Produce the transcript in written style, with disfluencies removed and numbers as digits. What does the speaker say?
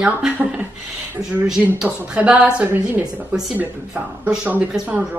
J'ai une tension très basse, je me dis mais c'est pas possible, enfin je suis en dépression, je